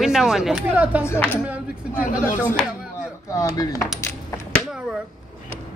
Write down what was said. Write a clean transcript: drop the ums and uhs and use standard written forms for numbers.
Win that one there. I can't believe. You not work.